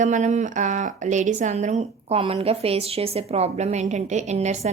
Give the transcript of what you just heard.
మనం లేడీస్ అందరం కామన్గా ఫేస్ చేసే ప్రాబ్లం ఏంటంటే ఇన్నర్స్.